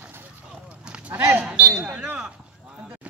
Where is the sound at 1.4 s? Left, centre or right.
Centre.